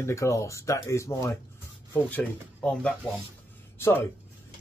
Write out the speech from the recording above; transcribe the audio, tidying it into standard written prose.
In the glass. That is my 40 on that one. So.